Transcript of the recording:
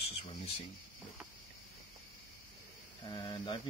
Were missing. And I've